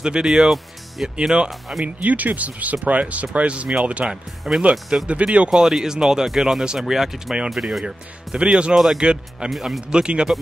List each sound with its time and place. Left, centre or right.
0.0 s speech: centre
2.0 s speech: right
4.1 s speech: centre
5.0 s speech: right
5.5 s speech: centre
7.8 s speech: centre
8.7 s speech: centre
9.0 s speech: centre
9.5 s speech: centre
9.8 s speech: centre